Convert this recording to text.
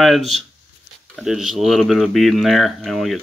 I did just a little bit of a bead in there. I don't want to get